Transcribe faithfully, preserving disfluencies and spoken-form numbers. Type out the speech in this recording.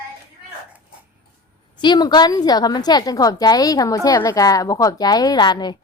ซีมันก่อนเสือคำมันแซ่บจังขอบใจคำบ่แซ่บแล้วก็บ่ขอบใจหลานเลย